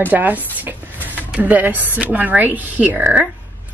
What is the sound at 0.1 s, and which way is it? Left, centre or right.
Speech, right.